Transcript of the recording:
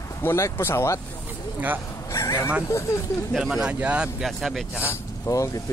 Mau naik pesawat? Enggak, delman. Delman aja, biasa beca. Oh gitu.